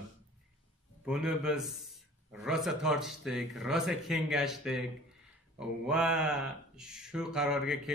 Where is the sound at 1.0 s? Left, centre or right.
Centre.